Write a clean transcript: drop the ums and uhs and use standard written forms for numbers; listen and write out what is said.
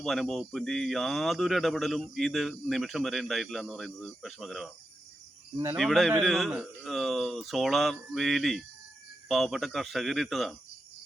വനംവകുപ്പിന്റെ യാതൊരു ഇടപെടലും ഈ നിമിഷം വരെ ഉണ്ടായിട്ടില്ല എന്ന് പറയുന്നത് വിഷമകരമാണ്. ഇവിടെ ഇവര് സോളാർ വേലി പാവപ്പെട്ട കർഷകരിട്ടതാണ്.